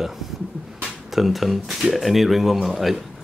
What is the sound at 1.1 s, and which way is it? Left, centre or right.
Speech, centre.